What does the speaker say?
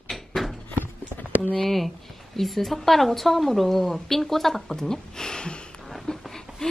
오늘 이수 삭발하고 처음으로 핀 꽂아봤거든요.